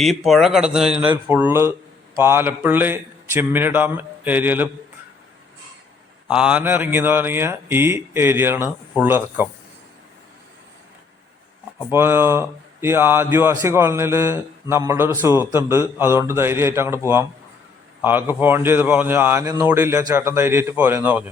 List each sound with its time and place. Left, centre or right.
0.0 s a man's voice: centre
6.3 s speech: centre
11.9 s speech: centre
18.0 s speech: centre